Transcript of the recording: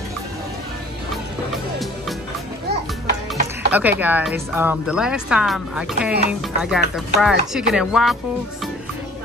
Okay guys, the last time I came, I got the fried chicken and waffles.